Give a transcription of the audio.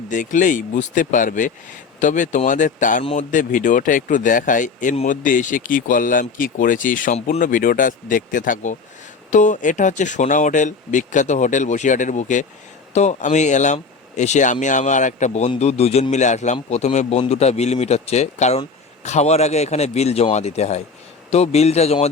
দেখলেই বুঝতে পারবে। তবে তোমাদের তার মধ্যে ভিডিওটা একটু দেখাই, এর মধ্যে এসে কি করলাম কি করেছি, সম্পূর্ণ ভিডিওটা দেখতে থাকো। তো এটা হচ্ছে সোনা হোটেল, বিখ্যাত হোটেল বসিরহাটের বুকে। তো আমি এলাম, এসে আমি আমার একটা বন্ধু দুজন মিলে আসলাম। প্রথমে বন্ধুটা বিল মিটাচ্ছে, কারণ খাওয়ার আগে এখানে বিল জমা দিতে হয়। তো বিলটা জমা।